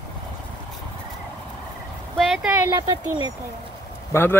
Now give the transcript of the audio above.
Voy a traer la patineta ya. Vas a traer.